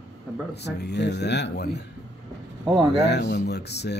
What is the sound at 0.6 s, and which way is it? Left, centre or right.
Speech, left.